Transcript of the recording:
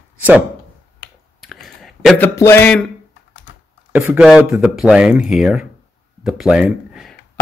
So if we go to the plane here, the plane,